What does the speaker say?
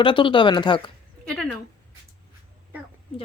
ওটা তুলতে হবে না, থাক। এটা নাও।